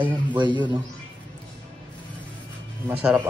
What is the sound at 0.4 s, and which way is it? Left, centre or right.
Speech, centre.